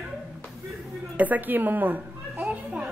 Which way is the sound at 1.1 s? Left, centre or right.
Right.